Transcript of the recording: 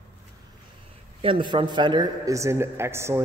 And the front fender is in excellent